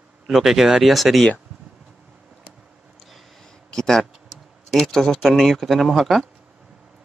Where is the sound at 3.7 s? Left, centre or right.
Centre.